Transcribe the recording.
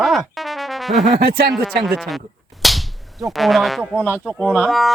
Changku, changku, changku. Chokona, chokona, chokona.